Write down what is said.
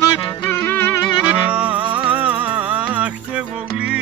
Αχ, κι εγώ.